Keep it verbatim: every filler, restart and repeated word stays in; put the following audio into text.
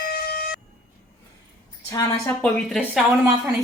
छान अशा पवित्र श्रावण मासाने.